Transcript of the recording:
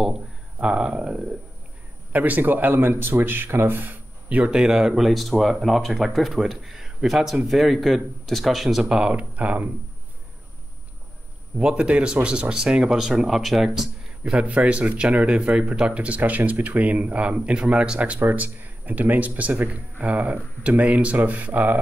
Every single element to which kind of your data relates to an object like Driftwood. We've had some very good discussions about what the data sources are saying about a certain object. We've had very sort of generative, very productive discussions between informatics experts and domain-specific domain sort of